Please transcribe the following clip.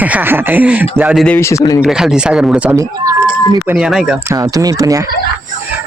जाऊ दे, देवीशी सोडून इकडे खालती सागरपुडं चालू आहे. तुम्ही पण या नाही का? हा, तुम्ही पण या.